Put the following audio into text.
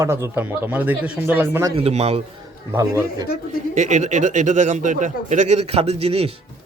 জুতার মতো, মানে দেখতে সুন্দর লাগবে না, কিন্তু মাল ভালো আর কি। এটা দেখান তো, এটা এটা কি খাদির জিনিস?